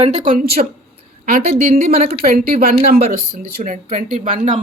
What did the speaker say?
అంటే కొంచెం, అంటే దీనిది మనకు 21 నంబర్ వస్తుంది చూడండి, 21 నంబర్.